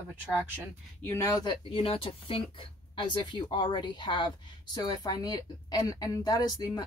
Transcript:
Attraction. You know that, you know to think as if you already have. So if I need, and that is the